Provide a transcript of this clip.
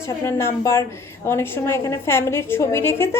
আপনার নাম্বার, অনেক সময় এখানে ফ্যামিলির ছবি রেখে দেয়।